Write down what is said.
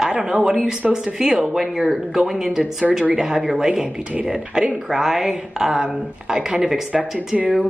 I don't know, what are you supposed to feel when you're going into surgery to have your leg amputated? I didn't cry. I kind of expected to.